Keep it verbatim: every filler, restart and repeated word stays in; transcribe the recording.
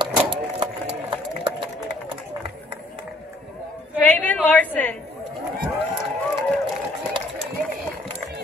Draven Larson.